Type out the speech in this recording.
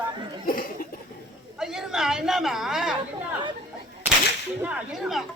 இருமா, என்னம்மா? இருமா.